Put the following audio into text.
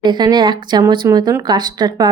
এখানে 1 চামচ মতন কাস্টার্ড।